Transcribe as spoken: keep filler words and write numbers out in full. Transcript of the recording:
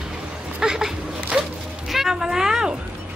มาแล้ว